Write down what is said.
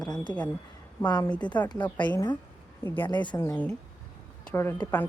సంక్రాంతి కన్నా మా మిద్దె తోటలో పైన ఈ గలేసిందండి. చూడండి పంట.